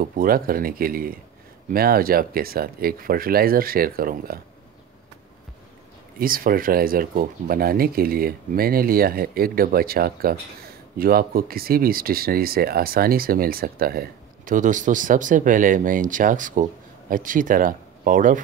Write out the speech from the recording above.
को पूरा करने के लिए मैं आज आपके साथ एक फर्टिलाइज़र शेयर करूंगा। इस फर्टिलाइज़र को बनाने के लिए मैंने लिया है एक डब्बा चाक का, जो आपको किसी भी स्टेशनरी से आसानी से मिल सकता है। तो दोस्तों, सबसे पहले मैं इन चाक्स को अच्छी तरह पाउडर।